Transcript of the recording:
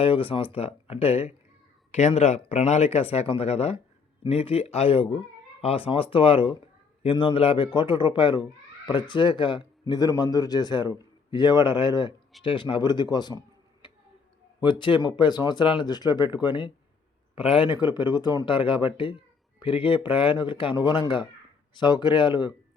ఆయోగ్ సంస్థ అంటే కేంద్ర ప్రణాళిక శాఖ ఉంది కదా, నీతి ఆయోగ్, ఆ సంస్థ వారు 850 కోట్ల రూపాయలు ప్రత్యేక నిధులు మంజూరు చేశారు విజయవాడ రైల్వే స్టేషన్ అభివృద్ధి కోసం. వచ్చే 30 సంవత్సరాలను దృష్టిలో పెట్టుకొని ప్రయాణికులు పెరుగుతూ ఉంటారు కాబట్టి పెరిగే ప్రయాణికులకి అనుగుణంగా సౌకర్యాలు.